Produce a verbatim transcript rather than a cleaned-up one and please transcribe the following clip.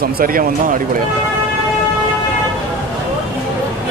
സംസാരിക്കാൻ വന്നാൽ അടിപൊളിയാണ്.